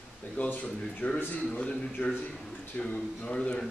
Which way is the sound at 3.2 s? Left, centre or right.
Left.